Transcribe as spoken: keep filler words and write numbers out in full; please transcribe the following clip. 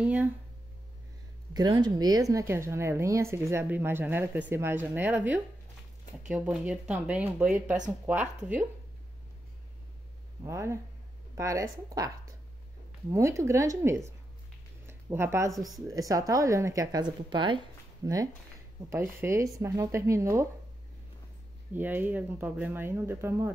Grande mesmo, né? Que é a janelinha, se quiser abrir mais janela, crescer mais janela, viu? Aqui é o banheiro também, um banheiro parece um quarto, viu? Olha, parece um quarto. Muito grande mesmo. O rapaz só tá olhando aqui a casa pro pai, né? O pai fez, mas não terminou. E aí, algum problema aí, não deu pra morar.